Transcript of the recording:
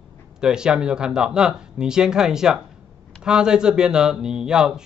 对，下面就看到。那你先看一下，它在这边呢，你要。